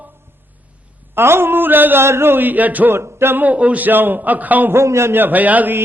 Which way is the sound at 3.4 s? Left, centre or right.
Right.